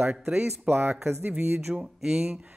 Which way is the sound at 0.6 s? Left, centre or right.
Right.